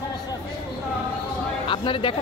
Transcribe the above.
আপনারা দেখা।